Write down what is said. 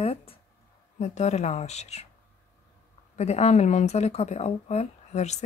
من الدور العاشر. بدي أعمل منزلقة بأول غرزة.